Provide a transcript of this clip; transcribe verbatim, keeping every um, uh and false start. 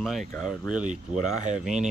Make. I really, would I have any